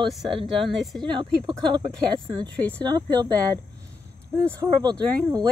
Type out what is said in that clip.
Was said and done, they said, you know, people call for cats in the tree, so don't feel bad. It was horrible during the